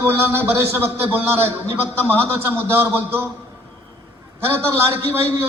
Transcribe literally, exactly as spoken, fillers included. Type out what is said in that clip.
बोलणार नाही, बरेचसे वक्ते बोलणार आहेत. मी फक्त महत्वाच्या मुद्द्यावर बोलतो. खरं तर लाडकी बहीण.